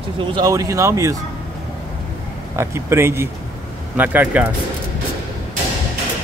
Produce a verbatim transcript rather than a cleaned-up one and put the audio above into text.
Você usa a original mesmo. Aqui prende na carcaça.